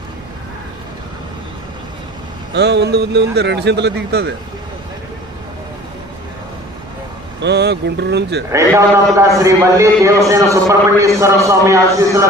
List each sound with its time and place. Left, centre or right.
2.5 s speech: right
7.4 s speech: right
8.5 s a man's voice: centre